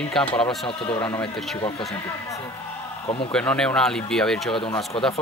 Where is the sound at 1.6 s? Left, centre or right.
Centre.